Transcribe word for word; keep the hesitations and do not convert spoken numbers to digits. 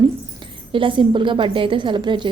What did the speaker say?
ఇలా సింపుల్గా బర్త్డే అయితే సెలబ్రేట్.